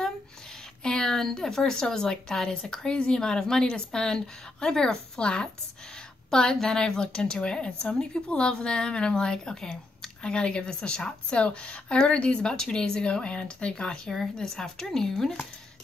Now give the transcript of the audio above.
them. And at first I was like, that is a crazy amount of money to spend on a pair of flats. But then I've looked into it and so many people love them and I'm like, okay, I gotta give this a shot. So I ordered these about 2 days ago and they got here this afternoon.